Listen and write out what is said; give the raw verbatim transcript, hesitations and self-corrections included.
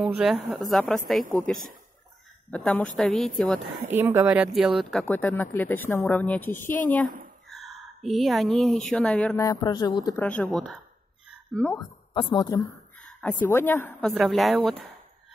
Уже запросто и купишь. Потому что, видите, вот им, говорят, делают какое-то на клеточном уровне очищение. И они еще, наверное, проживут и проживут. Ну, посмотрим. А сегодня поздравляю вот.